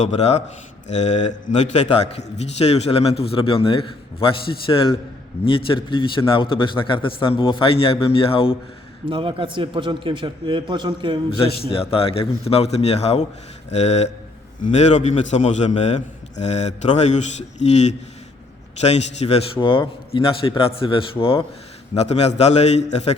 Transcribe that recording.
Dobra. No i tutaj tak, widzicie już elementów zrobionych. Właściciel niecierpliwi się na auto, bo jeszcze na kartce tam było fajnie, jakbym jechał Na wakacje początkiem września. Września, tak, jakbym tym autem jechał. My robimy, co możemy. Trochę już i części weszło, i naszej pracy weszło. Natomiast dalej efekt.